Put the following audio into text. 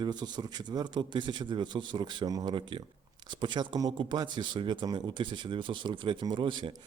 1944-1947 років. З початком окупації совєтами у 1943 році.